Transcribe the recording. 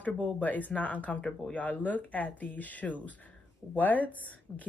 But it's not uncomfortable, y'all. Look at these shoes. What?